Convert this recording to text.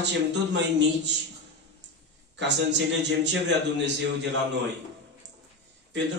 Facem tot mai mici ca să înțelegem ce vrea Dumnezeu de la noi. Pentru